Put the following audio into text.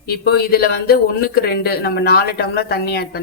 இப்போ இதில் வந்து 1க்கு 2 நம்ம 4 டம்ளர் தண்ணி ஆட்.